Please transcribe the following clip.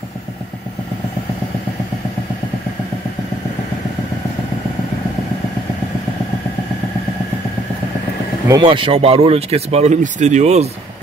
Vamos achar o barulho, onde que é esse barulho misterioso.